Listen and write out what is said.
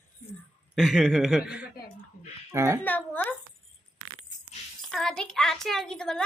ಹಾ? ನಾವು ಅದಕ್ಕೆ ಆಚೆ ಆಗಿದ್ವಲ್ಲ.